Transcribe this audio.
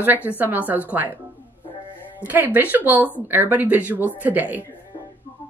Was reacting to something else, I was quiet. Okay, visuals. Everybody visuals today.